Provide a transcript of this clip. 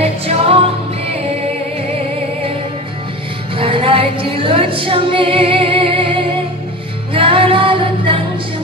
Jong me, ngan aiti lut sha me, ngan ai lut tang sha